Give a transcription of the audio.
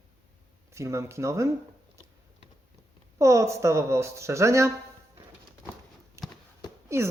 Filmem kinowym. Podstawowe ostrzeżenia. I